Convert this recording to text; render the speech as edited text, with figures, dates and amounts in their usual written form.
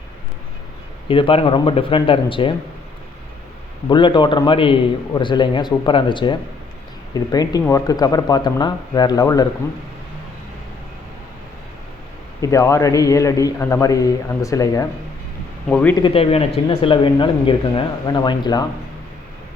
இது பாருங்கள், ரொம்ப டிஃப்ரெண்ட்டாக இருந்துச்சு. புல்லட் ஓட்டுற மாதிரி ஒரு சிலைங்க, சூப்பராக இருந்துச்சு. இது பெயிண்டிங் ஒர்க்குக்கு அப்புறம் பார்த்தோம்னா வேறு லெவலில் இருக்கும். இது 6 அடி 7 அடி அந்த மாதிரி அந்த சிலைங்க. உங்கள் வீட்டுக்கு தேவையான சின்ன சிலை வேணும்னாலும் இங்கே இருக்குங்க, வேணால் வாங்கிக்கலாம்.